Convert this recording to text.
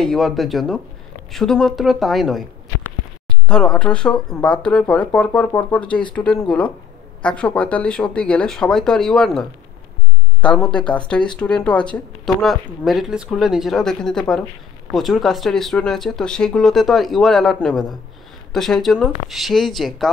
ইউআরদের জন্য। শুধুমাত্র তাই নয়, ধরো 1872-এর পরে পরপর পরপর যে স্টুডেন্টগুলো 145 অবধি গেলে সবাই তো আর ইউআর না, তার মধ্যে কাস্টের স্টুডেন্টও আছে। তোমরা মেরিট লিস্ট খুললে নিজেরাও দেখে নিতে পারো, প্রচুর কাস্টের স্টুডেন্ট আছে। তো সেইগুলোতে তো আর ইউআর অ্যালার্ট নেবে না। তো সেই জন্য সেই যে